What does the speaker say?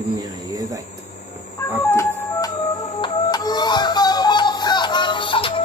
Me, you right. Active.